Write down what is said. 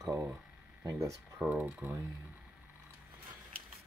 Color. I think that's pearl green.